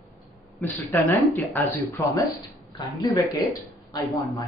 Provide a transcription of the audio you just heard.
Mr. Tenant, as you promised, kindly vacate. I want my